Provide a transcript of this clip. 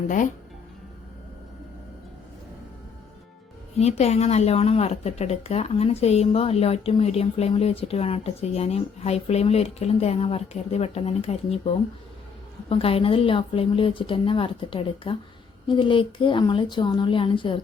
ഇനി തേങ്ങ നല്ലോണം വറുത്തിട്ടെടുക്കുക. അങ്ങനെ ചെയ്യുമ്പോൾ law to medium ഫ്ലെയിമിൽ വെച്ചിട്ട് വേണം കേട്ടോ ചെയ്യാൻ. ഹൈ ഫ്ലെയിമിൽ ഒരിക്കലും തേങ്ങ വറുക്കരുത്, പെട്ടെന്ന് തന്നെ കരിഞ്ഞു പോകും. അപ്പം കഴിയുന്നതിൽ ലോ ഫ്ലെയിമിൽ വെച്ചിട്ട് തന്നെ വറുത്തിട്ടെടുക്കുക. ഇതിലേക്ക് നമ്മൾ ചുവന്നുള്ളിയാണ് ചേർത്ത്.